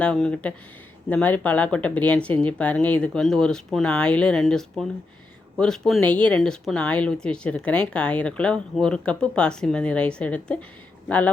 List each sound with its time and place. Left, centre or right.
0.0 s speech: centre